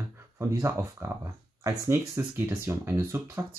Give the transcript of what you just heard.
von dieser Aufgabe. Als nächstes geht es hier um eine Subtraktion.